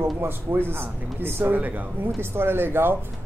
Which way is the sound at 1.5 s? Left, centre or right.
Right.